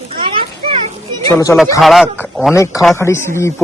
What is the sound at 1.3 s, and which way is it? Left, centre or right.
A man's voice, centre.